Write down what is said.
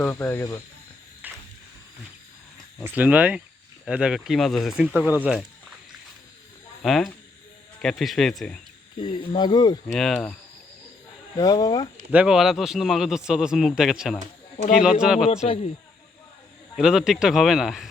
পেয়ে গেল। মুসলিম ভাই, এই দেখো কি মাছ আছে, চিন্তা করা যায়? হ্যাঁ, ক্যাটফিশ পেয়েছে। কি মাগুর? হ্যাঁ। দেখো বাবা। দেখো, ওরা তো সুন্দর মাগুর ধরছে, অথচ মুখ দেখাচ্ছে না, কি লজ্জা পাচ্ছে। কি? এটা তো ঠিকঠাক হবে না।